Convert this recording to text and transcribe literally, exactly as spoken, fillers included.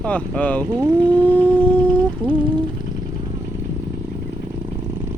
Ah, ah, hu, hu.